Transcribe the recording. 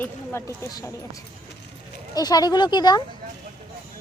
এখানে বাটিকের শাড়ি আছে। এই শাড়িগুলো কি দাম?